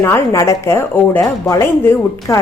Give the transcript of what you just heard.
நடக்க, ஓட, வளைந்து உட்கார.